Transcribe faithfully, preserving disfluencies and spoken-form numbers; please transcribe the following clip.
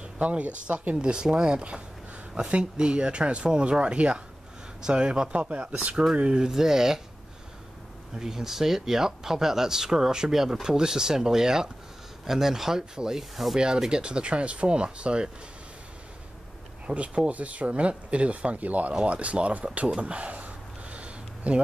I'm gonna get stuck into this lamp. I think the uh, transformer's right here. So if I pop out the screw there, if you can see it, yep, pop out that screw, I should be able to pull this assembly out, and then hopefully I'll be able to get to the transformer. So I'll just pause this for a minute. It is a funky light. I like this light. I've got two of them. Anyway.